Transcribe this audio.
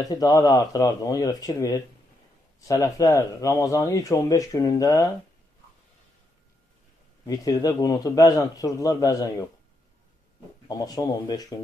Daha da artırardı. Ona görə fikir ver. Sələflər Ramazanın ilk 15 günündə vitirdə qunutu bəzən tuturdular, bəzən yox. Amma son 15 gündə.